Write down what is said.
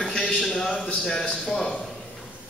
Of the status quo.